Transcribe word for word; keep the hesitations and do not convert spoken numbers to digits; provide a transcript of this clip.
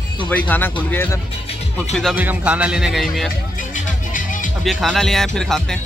तो भाई खाना खुल गया इधर, और फिजा बेगम खाना लेने गई हुई है। अब ये खाना ले आए फिर खाते हैं।